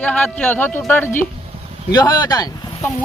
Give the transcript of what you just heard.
એ સાચી હતો તુટારજી. યો હયો તાન. તો.